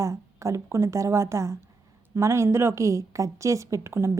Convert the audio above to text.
కలుపుకున్న తర్వాత మనం ఇందులోకి కట్ చేసి పెట్టుకున్న.